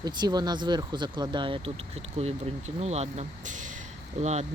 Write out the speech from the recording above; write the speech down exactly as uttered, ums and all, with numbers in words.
Оці вона зверху закладає тут квіткові бруньки. Ну ладно. Ладно.